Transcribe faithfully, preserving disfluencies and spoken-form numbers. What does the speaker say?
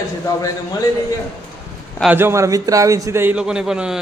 છે, તો આપણે એને મળી લઈએ. આ જો મારા મિત્ર આવીને સીધા એ લોકોને પણ.